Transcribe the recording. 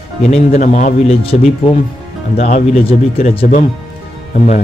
இணைந்து நம் ஆவியிலே ஜெபிப்போம். அந்த ஆவியிலே ஜெபிக்கிற ஜெபம் நம்ம